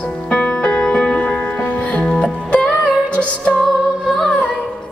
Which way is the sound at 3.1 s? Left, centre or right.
Left.